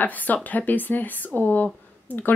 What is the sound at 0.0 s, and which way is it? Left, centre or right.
Speech, left.